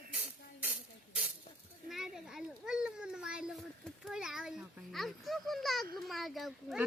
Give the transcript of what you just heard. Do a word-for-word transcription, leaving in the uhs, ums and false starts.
नाही रे, आलं, उल्लू म्हणून मारलं होतं थोड्या वेळ. हो का, हे. आज चुकून लागलं माझ्याकडून.